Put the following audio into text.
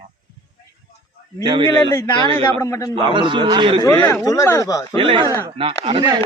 நீங்களே இல்லை, நானே சாப்பிட மாட்டேன். அரசு ஊழியருக்கு சொல்ல கேளுப்பா. இல்லை, நான் அரசு.